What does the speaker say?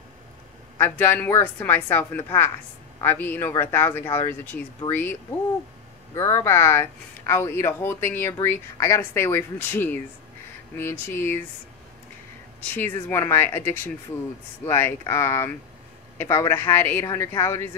I've done worse to myself in the past. I've eaten over 1,000 calories of cheese. Brie, woo, girl, bye. I will eat a whole thing of brie. I got to stay away from cheese. Me and cheese. Cheese is one of my addiction foods. Like, if I would have had 800 calories